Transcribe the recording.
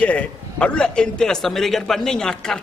Alu la intérêt, ça me regarde pas, ne y'a carte.